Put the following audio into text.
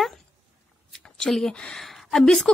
चलिए अब इसको।